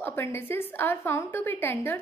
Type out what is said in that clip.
Appendices are found to be tender.